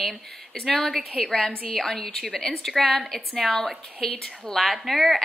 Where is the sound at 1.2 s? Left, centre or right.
Centre.